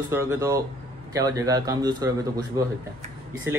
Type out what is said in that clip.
Use करोगे तो क्या हो जाएगा, कम यूज़ करोगे तो कुछ भी हो सकता है। इसीलिए।